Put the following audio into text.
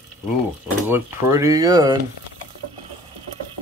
Ooh, those look pretty good.